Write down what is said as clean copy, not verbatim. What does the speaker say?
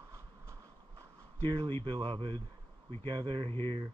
Dearly beloved, we gather here.